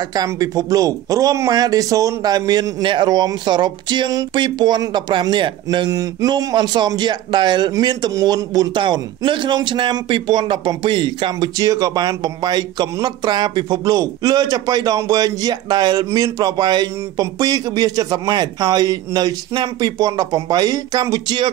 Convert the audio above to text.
កម្មពិភពលោក រាំម៉ាឌីសូនដែលមានអ្នករាំសរុបជាង2015នាក់ និងនំអន្សមយក្សដែលមានទម្ងន់4តោន។ នៅក្នុងឆ្នាំ2017 កម្ពុជាក៏បានបំបែកកំណត់ត្រាពិភពលោកលើចាប៉ីដងវែងយក្សដែលមានប្រវែង7.70ម៉ែត្រ ហើយនៅឆ្នាំ2018 កម្ពុជា